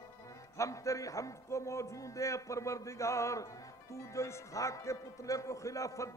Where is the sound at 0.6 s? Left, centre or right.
Left.